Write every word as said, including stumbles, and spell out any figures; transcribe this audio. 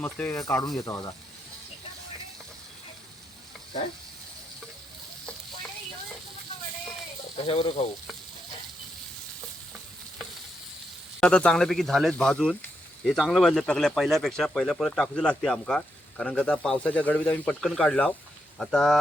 मस्त काढून घेतो आता. काय कशाबरोबर खाऊ? आता चांगल्यापैकी झालेत भाजून. हे चांगलं भाजले पहिल्या पहिल्यापेक्षा. पहिल्या परत टाकूच लागते आमका, कारण का आता पावसाच्या गडबीत आम्ही पटकन काढला आता.